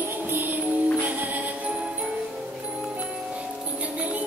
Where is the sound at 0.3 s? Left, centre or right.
Right.